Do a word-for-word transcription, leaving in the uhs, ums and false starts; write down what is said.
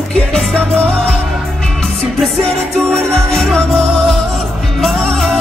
Quieres amor, siempre seré tu verdadero amor. Oh.